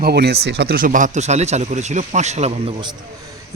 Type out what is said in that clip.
ভবনে এসে 1772 সালে চালু করেছিল পাঁচশালা বন্দোবস্ত।